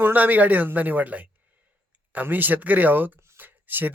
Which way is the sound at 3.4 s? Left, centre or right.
Right.